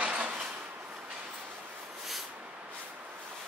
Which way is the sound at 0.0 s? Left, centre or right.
Right.